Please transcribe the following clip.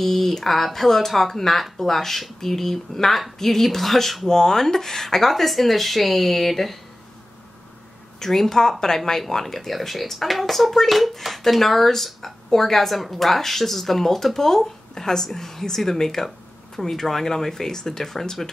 The Pillow Talk Matte Beauty Blush Wand. I got this in the shade Dream Pop, but I might want to get the other shades. I don't know, it's so pretty. The NARS Orgasm Rush. This is the multiple. It has, you see the makeup for me drawing it on my face, the difference between.